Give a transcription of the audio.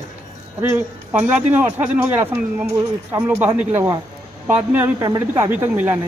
अभी 15 दिन 18 दिन हो गया राशन हम लोग बाहर निकला हुआ, बाद में अभी पेमेंट भी तो अभी तक मिला नहीं।